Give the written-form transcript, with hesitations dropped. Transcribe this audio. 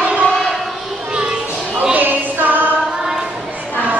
Okay, stop. Stop.